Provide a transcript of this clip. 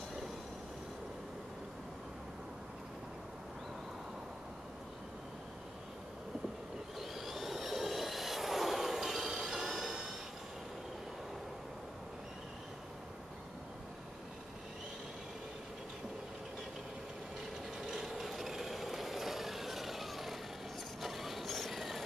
(no speech)